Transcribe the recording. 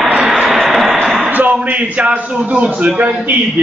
重力加速度只跟地。